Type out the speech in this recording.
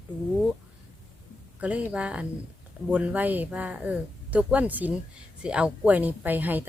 ดู ก็เลยว่าอันบนไว้ว่า เออทุกวันศีลสิเอากล้วยนี่ไปให้